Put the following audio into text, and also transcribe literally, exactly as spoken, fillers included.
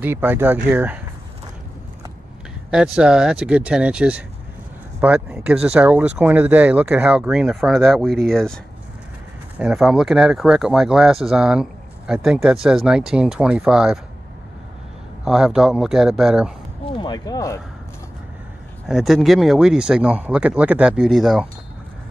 Deep I dug here. That's uh, that's a good ten inches, but it gives us our oldest coin of the day. Look at how green the front of that Wheatie is. And if I'm looking at it correct with my glasses on, I think that says nineteen twenty-five. I'll have Dalton look at it better. Oh my God. And it didn't give me a Wheatie signal. Look at look at that beauty though.